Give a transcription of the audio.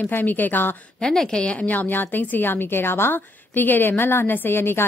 ဖမ်းမိခဲ့က လက်နက်ခဲယမ်းအမြောက်အများသိမ်းဆည်းရမိခဲ့တာပါ။ ပြီးခဲ့တဲ့မတ်လ20ရက်နေ့က